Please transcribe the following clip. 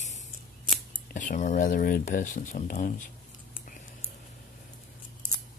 Yes, I'm a rather rude person sometimes.